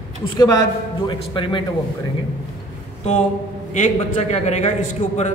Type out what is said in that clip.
उसके बाद जो एक्सपेरिमेंट है वो हम करेंगे। तो एक बच्चा क्या करेगा, इसके ऊपर।